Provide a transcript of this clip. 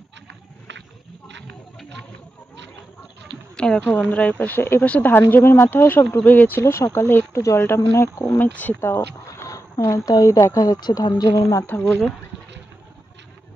এই দেখো বন্ধুরা, এই পাশে ধান জমির মাথাও সব ডুবে গেছিলো। সকালে একটু জলটা মনে হয় কমেছে তাও, তাই দেখা যাচ্ছে ধান জমির মাথাগুলো।